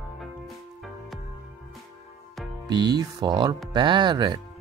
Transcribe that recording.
P for parrot.